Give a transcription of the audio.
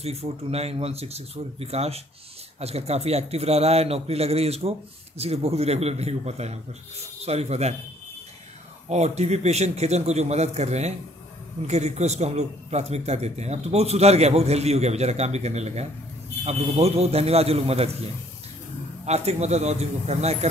34291664 विकास आजकल काफ़ी एक्टिव रह रहा है, नौकरी लग रही है इसको, इसीलिए बहुत रेगुलर नहीं हो पाता है यहाँ पर, sorry for that. और टीबी पेशेंट खेदन को जो मदद कर रहे हैं उनके रिक्वेस्ट को हम लोग प्राथमिकता देते हैं। अब तो बहुत सुधार गया, बहुत हेल्दी हो गया बेचारा, काम भी करने लगा है। आप लोग को बहुत बहुत धन्यवाद जो लोग मदद किए, आर्थिक मदद और जिनको करना है।